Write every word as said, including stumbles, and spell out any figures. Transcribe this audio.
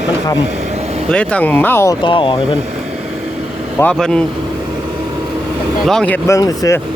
มันคำ เลยต้องมาเอาต่อออกให้เพิ่น ขอเพิ่นลองเฮ็ดเบิ่งซื่อ